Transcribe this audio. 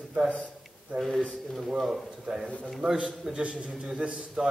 The best there is in the world today, and most magicians who do this style.